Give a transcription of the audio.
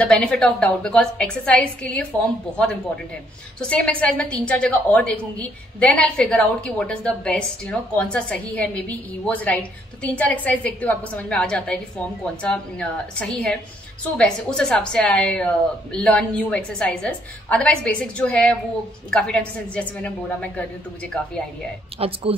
The benefit of doubt, because exercise के लिए form बहुत इंपॉर्टेंट है। So same exercise मैं तीन चार जगह और देखूंगी, then I figure out कि what is the best, कौन सा सही है, maybe he was right. तो तीन चार एक्सरसाइज देखते हुए आपको समझ में आ जाता है कि फॉर्म कौन सा सही है। सो वैसे उस हिसाब से I learn new exercises. Otherwise basics जो है वो काफी टाइम से, जैसे मैंने बोला, मैं कर रही हूँ तो मुझे काफी आइडिया है। आज स्कूल।